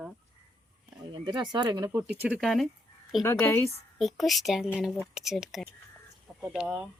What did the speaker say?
എന്ത് രസമാണ് ഇങ്ങനെ പൊട്ടിച്ചെടുക്കാന്. ഉണ്ടോ ഗൈസ്? എനിക്കും ഇഷ്ടം അങ്ങനെ പൊട്ടിച്ചെടുക്കാൻ. അപ്പൊ ദാ.